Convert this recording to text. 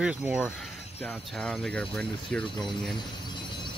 Here's more downtown. They got a brand new theater going in.